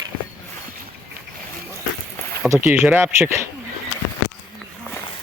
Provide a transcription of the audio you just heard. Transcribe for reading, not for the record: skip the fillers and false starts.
Отакий жеребчик.